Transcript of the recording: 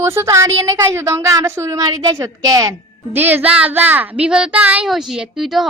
বছর তো আড়ি এনে খাইছ, তঙ্গা আমরা চুরি মারি দিছ কেন? দে যা যা, বিপদে তো আই হসি, তুই তো।